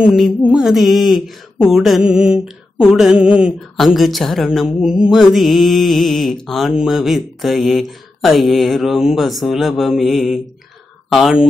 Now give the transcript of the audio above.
நிம்மதி உடன் உடன் அங்கு சரணம் உண்மதி. ஆன்ம வித்தையே ஐயே ரொம்ப சுலபமே. ஆன்ம.